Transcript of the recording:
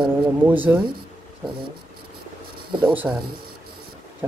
Nó là môi giới bất động sản.